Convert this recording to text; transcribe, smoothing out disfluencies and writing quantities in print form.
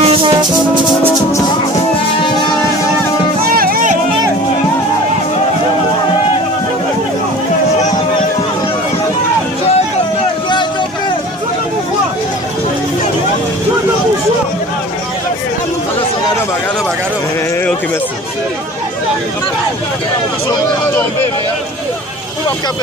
Ok, mèsi.